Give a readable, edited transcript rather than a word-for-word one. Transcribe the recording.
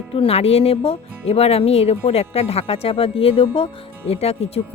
একটু নাড়িয়ে নেব। এবার আমি এর ওপর একটা ঢাকা চাপা দিয়ে দেবো। এটা কিছু।